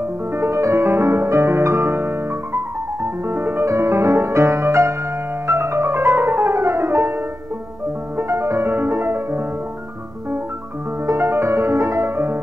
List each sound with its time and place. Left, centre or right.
0.3 s music: right
3.6 s music: right
5.5 s piano: right
8.2 s music: right
11.1 s music: right